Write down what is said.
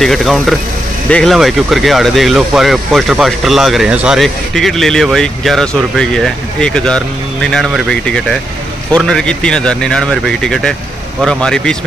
Ticket counter देख लो भाई, क्यों करके आड़े देख लो, पर पोस्टर पास्टर लाग रहे हैं सारे। टिकट ले लिया भाई, 1100 रुपये की है, 1099 रुपये की टिकट है। फॉरनर की 3099 रुपये की टिकट है और हमारी बीच में।